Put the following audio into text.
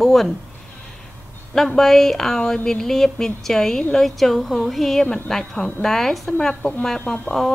ដើម្បីឲ្យមានលាភមានជ័យលុយចូលហូរហៀមិនដាច់ផងដែរសម្រាប់ពុកម៉ែបងប្អូន។